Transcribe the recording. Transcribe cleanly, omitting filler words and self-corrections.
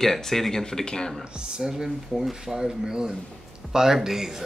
Again, say it again for the camera. 7.5 million. 5 days.